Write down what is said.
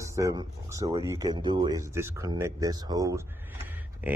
So what you can do is disconnect this hose.